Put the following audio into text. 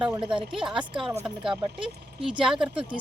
ఉండేదానికి ఆస్కారం ఉంటుంది. కాబట్టి ఈ జాగ్రత్తలు.